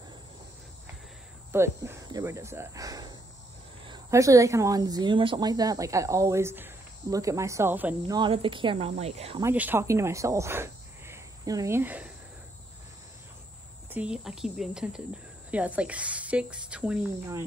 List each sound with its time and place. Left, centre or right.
1.5 s speech: centre
8.2 s speech: centre
9.4 s speech: centre
13.8 s a woman's voice: centre